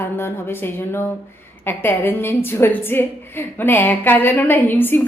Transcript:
খাওয়ান হবে, সেই জন্য একটা অ্যারেঞ্জমেন্ট চলছে। মানে একা যেন না হিমশিম।